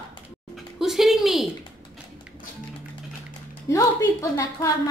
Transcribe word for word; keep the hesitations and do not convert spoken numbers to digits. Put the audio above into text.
Who's hitting me? No people that call.